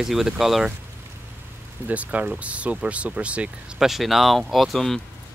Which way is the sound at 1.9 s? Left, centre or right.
Centre.